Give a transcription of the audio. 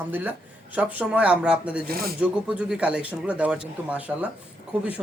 আলহামদুলিল্লাহ সবসময় আমরা আপনাদের জন্য যোগোপযোগী কালেকশনগুলো দেওয়ার কিন্তু মাশাআল্লাহ খুবই।